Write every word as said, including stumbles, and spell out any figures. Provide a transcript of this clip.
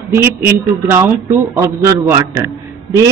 Deep into ground to absorb water. They